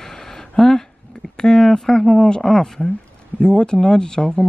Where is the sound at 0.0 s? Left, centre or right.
Centre.